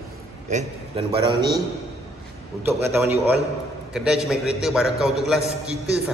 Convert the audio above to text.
Dan barang ni untuk pengetahuan you all, kedai Cimai Kereta Barakah Auto Glass kita.